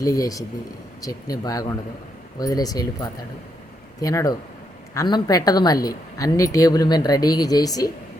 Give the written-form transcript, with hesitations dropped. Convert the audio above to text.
చేసింది చట్నీ బాగుండదు, వదిలేసి వెళ్ళిపోతాడు, తినడు. అన్నం పెట్టదు మళ్ళీ, అన్నీ టేబుల్ మీద రెడీగా చేసి.